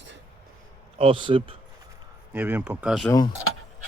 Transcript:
Osyp, nie wiem, pokażę.